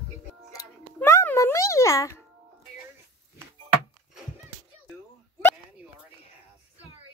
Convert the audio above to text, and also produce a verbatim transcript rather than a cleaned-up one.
Mamma mia! Man you already have.